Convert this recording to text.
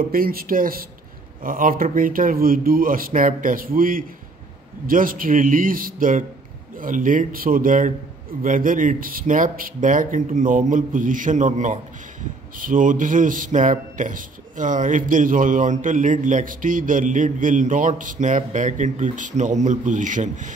Pinch test. After pinch test, we do a snap test. We just release the lid so that whether it snaps back into normal position or not. So this is snap test. If there is horizontal lid laxity, the lid will not snap back into its normal position.